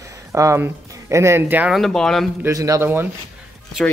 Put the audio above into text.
And then down on the bottom, there's another one. It's right.